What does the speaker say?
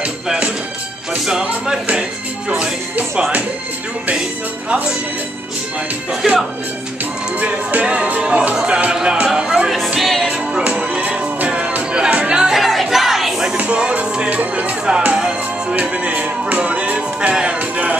Cytoplasm. But some of my friends can join and combine to do a many cell colony that looks mighty fun. Go! We've been spending most our lives living in a protist paradise. Paradise! Like a photosynthesize, living in a protist paradise.